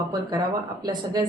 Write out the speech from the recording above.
वापर करावा. आपल्या सगळ्या.